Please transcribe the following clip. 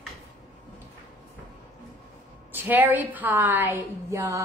Cherry pie, yum.